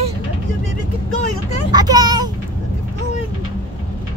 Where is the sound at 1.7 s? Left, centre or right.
Centre.